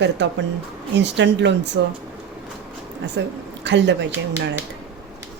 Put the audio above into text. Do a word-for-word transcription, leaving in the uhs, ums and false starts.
करतो आपण इन्स्टंट लोणचं, असं खाल्लं पाहिजे उन्हाळ्यात.